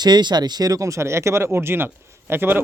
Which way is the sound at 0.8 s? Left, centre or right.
Right.